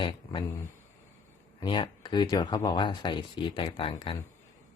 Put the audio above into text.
กมัน อันนี้คือโจทย์เขาบอกว่าใส่สีแตกต่างกัน